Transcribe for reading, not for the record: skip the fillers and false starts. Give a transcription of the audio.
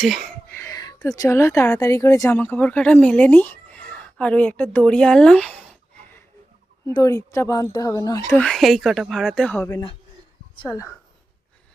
তো চলো তাড়াতাড়ি করে জামা কাপড় কাটা মেলে নিই। আর ওই একটা দড়ি আনলাম, দড়িটা বাঁধতে হবে না তো এই কটা ভাড়াতে হবে না। চলো।